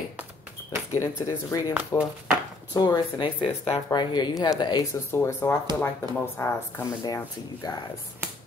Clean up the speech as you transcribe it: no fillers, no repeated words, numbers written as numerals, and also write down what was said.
Let's get into this reading for Taurus. And they said stop right here. You have the Ace of Swords, so I feel like the Most High is coming down to you guys.